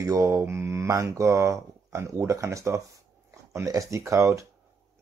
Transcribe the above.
Your manga and all that kind of stuff on the SD card.